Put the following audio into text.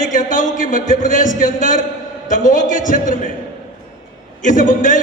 कहता हूं कि मध्य प्रदेश के अंदर दमोह के क्षेत्र में इस बुंदेल।